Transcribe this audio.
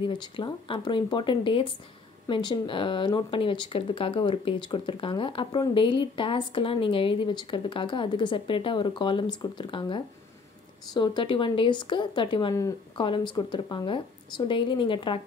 வச்சுக்கலாம். அப்புறம் important dates note பண்ணி வச்சுக்கிறதுக்காக ஒரு பேஜ் கொடுத்துருக்காங்க. அப்புறம் டெய்லி டாஸ்க்கெல்லாம் நீங்கள் எழுதி வச்சுக்கிறதுக்காக அதுக்கு செப்பரேட்டாக ஒரு காலம்ஸ் கொடுத்துருக்காங்க. ஸோ 31 டேஸ்க்கு 31 காலம்ஸ் கொடுத்துருப்பாங்க. ஸோ டெய்லி நீங்கள் ட்ராக்.